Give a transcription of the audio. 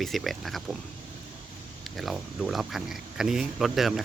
ปี 11 นะครับผม เดี๋ยวเราดูรอบคันไงคันนี้รถเดิมนะ